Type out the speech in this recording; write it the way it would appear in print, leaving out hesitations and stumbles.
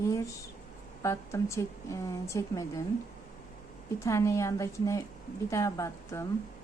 Bir battım, çekmedim. Bir tane yandakine bir daha battım.